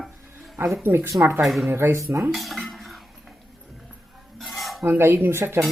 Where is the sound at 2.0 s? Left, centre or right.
Right.